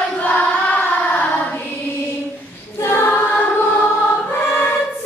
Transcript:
Glavi. Tamo.